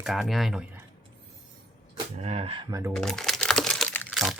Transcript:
การ์ดง่ายหน่อยนะ มาดู ต่อ